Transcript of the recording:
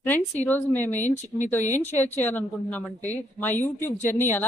friends, ఈరోజు మేము మీతో ఏం షేర్ చేయాలనుకుంటున్నామంటే మా యూట్యూబ్ జర్నీ ఎలా